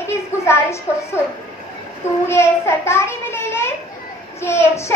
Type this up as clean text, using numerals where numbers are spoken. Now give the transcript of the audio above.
इस गुजारिश को सुन, तू ये सरदारी भी ले ले, ये।